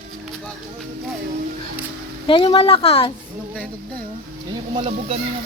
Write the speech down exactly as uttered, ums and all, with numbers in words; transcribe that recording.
Yan yung malakas. Hinog na hinog na yun. Yan yung kumalabog kanina.